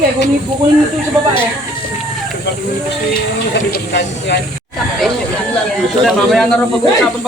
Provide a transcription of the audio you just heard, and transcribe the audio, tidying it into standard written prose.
Kukunin mo ito sa babae. Mamaya na rin pag-uusapan.